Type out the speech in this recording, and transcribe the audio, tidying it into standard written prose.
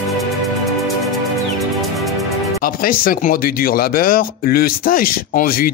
Après 5 mois de dur labeur, le stage en vue